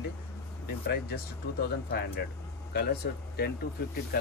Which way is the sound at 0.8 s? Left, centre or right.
Left.